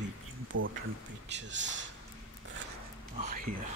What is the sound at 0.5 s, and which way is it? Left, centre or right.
Speech, right.